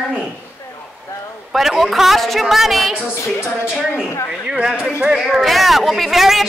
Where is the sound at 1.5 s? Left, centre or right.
Centre.